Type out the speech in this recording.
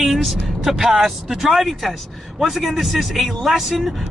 To pass the driving test. Once again, this is a lesson.